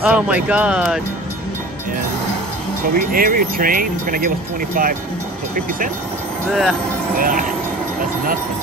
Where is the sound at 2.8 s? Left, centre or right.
Right.